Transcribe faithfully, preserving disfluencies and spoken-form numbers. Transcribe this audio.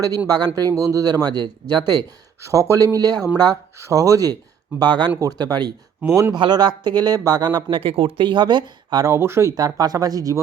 দিন বাগানপ্রেমী বন্ধুদের মাঝে, যাতে সকলে মিলে আমরা সহজে বাগান করতে পারি। মন ভালো রাখতে গেলে বাগান আপনাকে করতেই হবে, আর অবশ্যই তার পাশাপাশি জীবন।